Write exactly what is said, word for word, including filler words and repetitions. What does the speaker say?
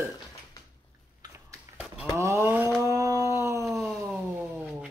Oh.